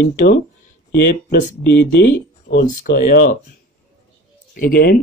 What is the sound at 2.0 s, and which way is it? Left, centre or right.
Speech, left.